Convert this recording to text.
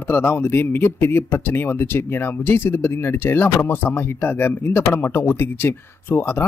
படத்தில் தான் வந்துட்டு மிகப்பெரிய பிரச்சனையே வந்துச்சு. ஏன்னா விஜய் சேதுபதி நடித்த எல்லா படமும் செம்ம ஹிட்டாக இந்த படம் மட்டும் ஒத்திக்கிச்சு. ஸோ அதனால்.